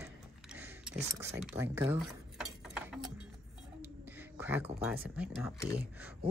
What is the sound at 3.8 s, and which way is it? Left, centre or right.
Whispering, centre.